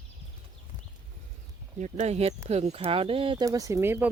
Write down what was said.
อยากได้เห็ดเผิ่งขาวเด้แต่ว่าสิมีบ่